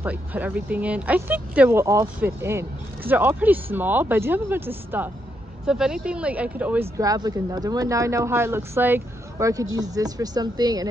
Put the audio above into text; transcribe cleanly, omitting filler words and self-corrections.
Like put everything in. I think they will all fit in because they're all pretty small, but I do have a bunch of stuff. So if anything, like I could always grab like another one now I know how it looks like, or I could use this for something and